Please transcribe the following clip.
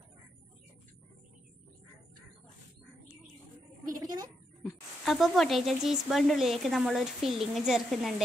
അപ്പോൾ potato cheese ബോളിന്റെ ഉള്ളിലേക്ക് നമ്മളൊരു ഫില്ലിങ് ചേർക്കുന്നുണ്ട്.